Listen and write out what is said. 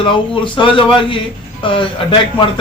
ಅವುಗಳು ಸಹಜವಾಗಿ ಅಟ್ಯಾಕ್ ಮಾಡ್ತಾ.